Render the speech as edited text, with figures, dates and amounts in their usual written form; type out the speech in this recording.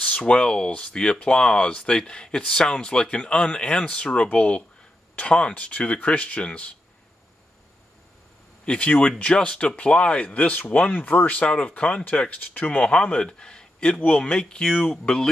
Swells, the applause. It sounds like an unanswerable taunt to the Christians. If you would just apply this one verse out of context to Muhammad, it will make you